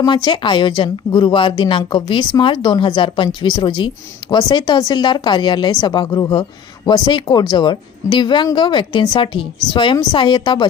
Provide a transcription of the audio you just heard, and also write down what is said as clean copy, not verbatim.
कार्यक्रमाचे आयोजन गुरुवार दिनांक 20 मार्च 2025 रोजी वसई तहसीलदार कार्यालय सभागृह, वसई कोर्टजवळ दिव्यांग व्यक्तींसाठी स्वयंसहाय्यता.